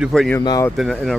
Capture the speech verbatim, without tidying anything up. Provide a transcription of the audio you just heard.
To put in your mouth in a, in a